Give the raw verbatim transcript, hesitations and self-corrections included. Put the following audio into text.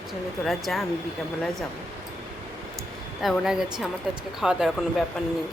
জন্য তোরা যা, আমি বিকালবেলায় যাবো। তাই ওরা গেছে। আমার তো আজকে খাওয়া দাওয়ার কোনো ব্যাপার নেই।